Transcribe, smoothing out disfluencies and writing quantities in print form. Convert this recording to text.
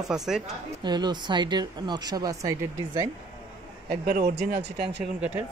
Set হলো সাইডের নকশা বা সাইডের ডিজাইন, একবারে অরিজিনাল চিটাগং সেগুন কাঠের।